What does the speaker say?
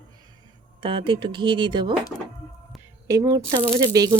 তাতে একটু ঘি দিয়ে দেবো। এই মুহূর্তে আমার কাছে বেগুন।